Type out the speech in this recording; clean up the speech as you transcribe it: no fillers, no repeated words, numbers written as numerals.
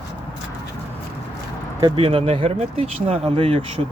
Кабіна не герметична, але якщо